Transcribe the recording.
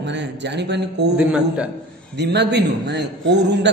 ମାନେ ଜାଣିପାରୁନି କୋଉ ଦିମାଗଟା। ଦିମାଗ ବି ନୁହଁ, ମାନେ କୋଉ ରୁମଟା।